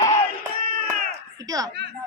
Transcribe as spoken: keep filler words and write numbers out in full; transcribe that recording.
കിട്ടുവോ?